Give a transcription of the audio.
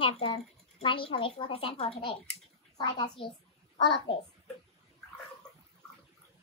Have the 1 liter wastewater sample today, so I just use all of this.